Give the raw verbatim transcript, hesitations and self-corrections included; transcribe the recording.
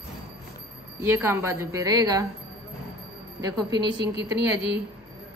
ये काम बाजू पे रहेगा। देखो फिनिशिंग कितनी है जी।